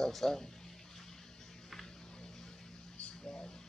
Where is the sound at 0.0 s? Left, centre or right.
Centre.